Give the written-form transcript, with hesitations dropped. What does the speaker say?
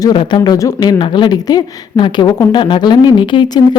రథం రోజు నేను నగలు అడిగితే నాకు ఇవ్వకుండా నగలన్నీ నీకే ఇచ్చింది.